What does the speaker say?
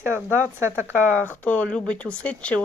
Да, це така, хто любить усидчивость.